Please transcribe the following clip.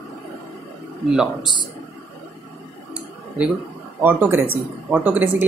Lords. Very good. Autocracy, autocracy के लिए।